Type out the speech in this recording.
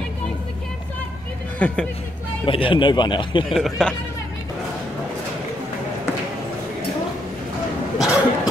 Wait, no by now.